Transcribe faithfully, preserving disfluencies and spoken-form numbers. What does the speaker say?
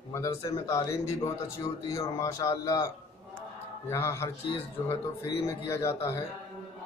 मदरसे में तालीम भी बहुत अच्छी होती है और माशाअल्लाह यहाँ हर चीज़ जो है तो फ्री में किया जाता है।